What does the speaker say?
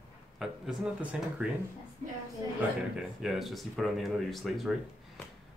Isn't that the same in Korean? Yeah, same. Okay. Yeah, it's just you put it on the end of your sleeves, right?